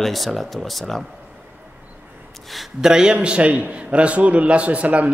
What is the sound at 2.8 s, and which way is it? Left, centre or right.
A man's voice, centre.